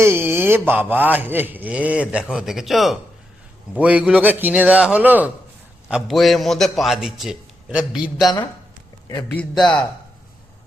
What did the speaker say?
এ বাবা, হে হে, দেখো, দেখেছো, বইগুলোকে কিনে দেওয়া হলো আর বইয়ের মধ্যে পা দিচ্ছে। এটা বিদ্যা না? এটা বিদ্যা।